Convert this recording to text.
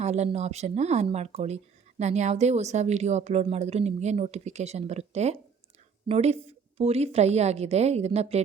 All ಅನ್ನೋ ಆಪ್ಷನ್ನ on ಮಾಡ್ಕೊಳ್ಳಿ. ನಾನು ಯಾವುದೇ ಹೊಸ ವೀಡಿಯೋ ಅಪ್ಲೋಡ್ ಮಾಡಿದ್ರೂ ನಿಮಗೆ ನೋಟಿಫಿಕೇಷನ್ ಬರುತ್ತೆ. ನೋಡಿ, ಪೂರಿ ಫ್ರೈ ಆಗಿದೆ. ಇದನ್ನು ಪ್ಲೇಟ್.